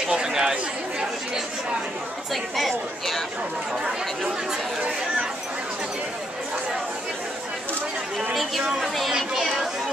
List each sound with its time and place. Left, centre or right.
0.0 s chatter: centre
2.5 s speech: centre
8.6 s speech: centre